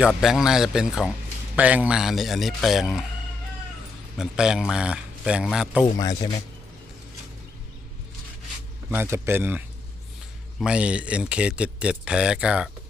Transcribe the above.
หยอดแบงค์น่าจะเป็นของแปลงมานี่อันนี้แปลง เหมือนแปลงมา แปลงหน้าตู้มาใช่ไหม น่าจะเป็น ไม่ NK77 แท้ก็